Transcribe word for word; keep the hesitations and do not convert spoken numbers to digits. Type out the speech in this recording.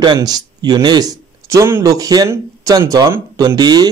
Students Unit จุ่มลูกเฮียนจันจอมตุนดี